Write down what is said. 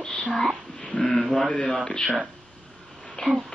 Shut. Why do they lock it shut? Because